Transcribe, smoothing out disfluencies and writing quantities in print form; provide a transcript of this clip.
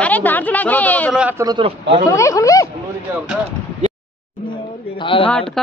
अरे धारचूला के चलो चलो चलो चलो, खुल गई, खुल गई। घाट का।